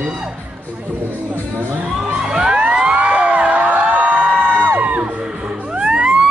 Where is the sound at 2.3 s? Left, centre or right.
Centre.